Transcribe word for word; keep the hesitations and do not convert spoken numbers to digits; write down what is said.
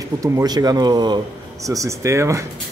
Pro tumor chegar no seu sistema.